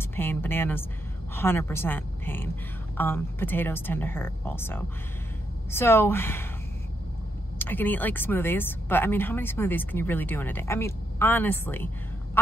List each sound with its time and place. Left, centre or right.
0.1 s speech: centre
7.5 s speech: centre